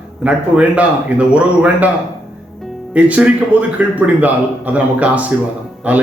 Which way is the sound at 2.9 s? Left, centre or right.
Right.